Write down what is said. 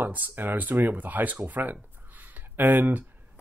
And I was doing it with a high school friend. And